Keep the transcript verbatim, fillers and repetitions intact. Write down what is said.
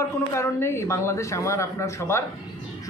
কোনো কারণ নেই। এই বাংলাদেশ আমার, আপনার, সবার।